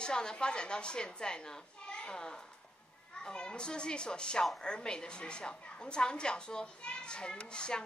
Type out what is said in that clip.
校呢发展到现在呢，我们说是一所小而美的学校。我们常讲说城乡。